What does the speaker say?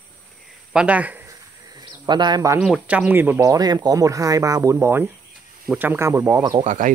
Vanda. Vanda em bán 100.000 một bó thì em có 1, 2, 3, 4 bó nhé. 100k một bó và có cả cây.